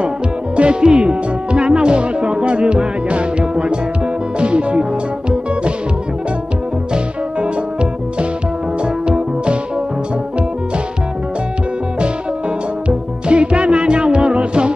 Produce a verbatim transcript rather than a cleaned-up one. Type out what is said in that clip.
Petit nana woro sɔngɔ de ma ja ne kɔnɛ. Tout de suite. Kita nanya woro.